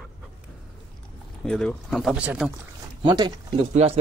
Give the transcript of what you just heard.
ये देखो, हम वापस चढ़ता हूँ। मोटे देखो प्यास।